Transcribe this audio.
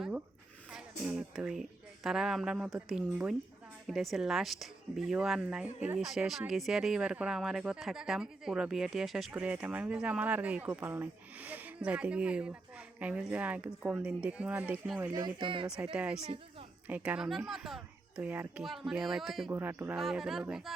এই তো তারা আমরার মতো তিন বোন। এটা হচ্ছে লাস্ট, বিয়েও আর নাই, এই শেষ গেছে। আর এইবার করে আমার একবার থাকতাম, পুরো বিয়া টিয়া শেষ করে যেতাম। আমি বলছি আমার আর এই কপাল নাই, যাইতে গিয়ে হইব। আমি বলছি কোন দিন দেখবো না দেখবো, ওই লেগে তোমরা চাইতে আইসি এই কারণে। তো আর কি বিয়া বাড়ি থেকে ঘোরা টোরা হয়ে গেল গায়ে।